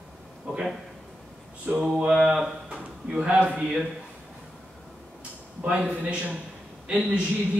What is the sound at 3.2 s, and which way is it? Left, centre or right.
Speech, right.